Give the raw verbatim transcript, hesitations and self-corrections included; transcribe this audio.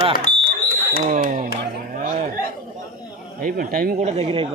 ఓ అయిపోయింది, టైం కూడా దగ్గర అయిపోయింది.